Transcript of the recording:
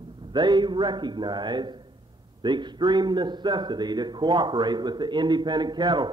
They recognized the extreme necessity to cooperate with the independent cattle.